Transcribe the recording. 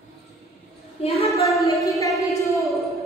यहाँ पर लेखिका की जो